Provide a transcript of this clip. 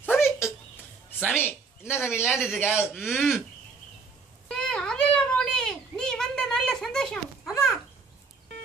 சாமி சாமி, என்ன சாமி விளையாண்டுட்டு இருக்க? ம். அது இல்ல மௌனி, நீ வந்த நல்ல சந்தோஷம் அதான்.